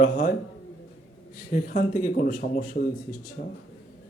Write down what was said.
হয়, সেখান থেকে কোনো সমস্যা যদি সৃষ্টি হয়।